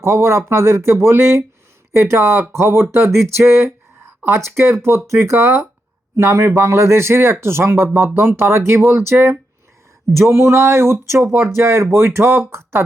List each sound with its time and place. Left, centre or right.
0.0 s speech: right